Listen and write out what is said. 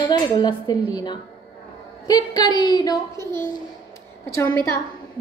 Natale con la stellina. Che carino! Facciamo a metà?